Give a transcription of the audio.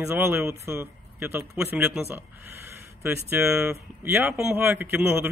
Организовал ее вот где-то 8 лет назад. То есть я помогаю, как и много других.